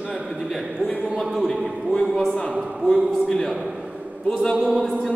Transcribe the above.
Определять по его моторике, по его осанке, по его взгляду, по заломанности.